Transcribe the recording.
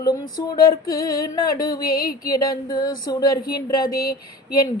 சுடர்க்கு நடுவே கிடந்து சுடர்கின்றதே. என்.